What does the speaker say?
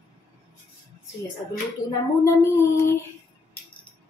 So yes, agluluto na muna mi.